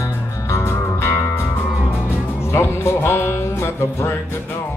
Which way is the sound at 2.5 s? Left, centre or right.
Left.